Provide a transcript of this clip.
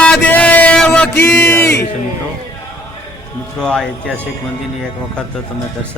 મહાદેવ કી. મિત્રો, આ ઐતિહાસિક મંદિરની એક વખત તમે દર્શન.